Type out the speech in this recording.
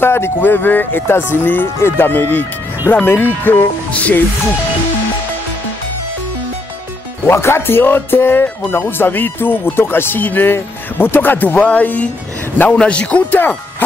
Nikubebe États-Unis et d'Amérique, l'Amérique chez vous. Wakati yote munauza vitu kutoka Chine, kutoka Dubai, na unajikuta.